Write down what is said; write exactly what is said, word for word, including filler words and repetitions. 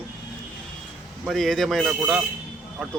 మరి ఏదేమైనా కూడా అటు.